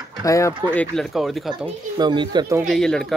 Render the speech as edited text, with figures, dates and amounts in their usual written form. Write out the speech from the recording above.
मैं आपको एक लड़का और दिखाता हूँ। मैं उम्मीद करता हूँ कि ये लड़का।